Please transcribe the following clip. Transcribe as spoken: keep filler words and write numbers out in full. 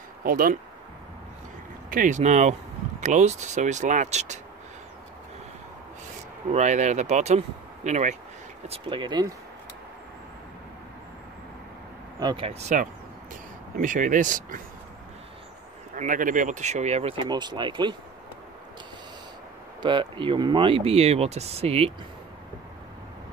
Hold on. Okay, it's now closed, so it's latched right there at the bottom. Anyway, let's plug it in. Okay, so let me show you this. I'm not gonna be able to show you everything most likely, but you might be able to see.